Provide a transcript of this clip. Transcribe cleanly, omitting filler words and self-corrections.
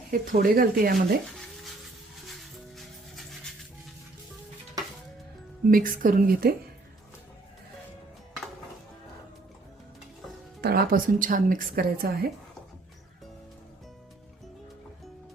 हे थोडे घालते यामध्ये, मिक्स करून घेते. तळापासून छान मिक्स करायचं आहे.